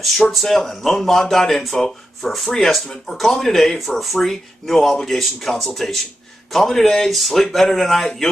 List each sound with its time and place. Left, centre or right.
0.0 s speech: centre